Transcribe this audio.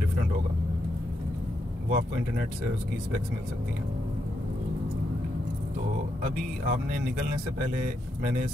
Different होगा, वो आपको इंटरनेट से उसकी स्पेक्स मिल सकती हैं। तो अभी आपने निकलने से पहले मैंने।